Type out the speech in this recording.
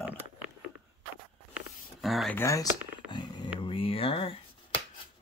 Alright guys, here we are.